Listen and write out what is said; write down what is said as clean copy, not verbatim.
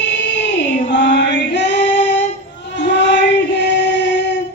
வாழ்க வாழ்க.